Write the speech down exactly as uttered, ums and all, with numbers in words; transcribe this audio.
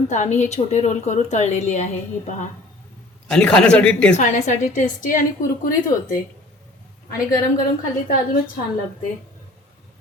तर आम्ही हे छोटे रोल करून तळलेली आहे, हे पहा. आणि खाण्यासाठी टेस्ट. खाण्यासाठी टेस्टी आणि कुरकुरीत होते आणि गरम गरम खाल्ली तर अजूनच छान लागते.